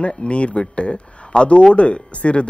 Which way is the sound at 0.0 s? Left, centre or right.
Left.